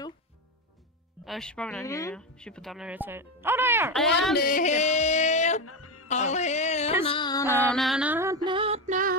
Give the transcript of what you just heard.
Oh, she's probably not here now. She put down her headset. Oh, no, you are. What the hell? Oh, hell no, no, no, no, no, no.